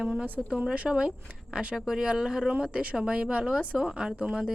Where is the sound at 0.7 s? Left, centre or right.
Centre.